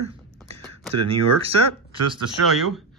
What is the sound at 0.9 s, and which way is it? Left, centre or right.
Speech, right.